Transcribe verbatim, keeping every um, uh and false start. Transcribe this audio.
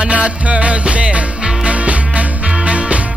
On a Thursday.